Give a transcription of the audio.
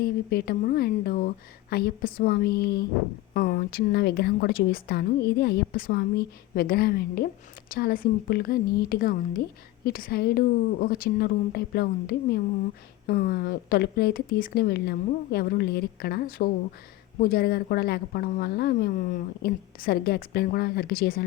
దేవి Peetham and Ayyappa స్వామి చిన్న విగ్రహం కూడా చూపిస్తాను. ఇది అయ్యప్ప స్వామి విగ్రహం అండి. చాలా సింపుల్గా నీట్గా ఉంది. ఇటు సైడు ఒక చిన్న రూమ్ టైప్లో ఉంది. మేము తలుపులు అయితే తీసుకుని వెళ్ళాము, ఎవరు లేరు ఇక్కడ. సో పూజారి గారు కూడా లేకపోవడం వల్ల మేము సరిగ్గా ఎక్స్ప్లెయిన్ కూడా సరిగ్గా చేసాను.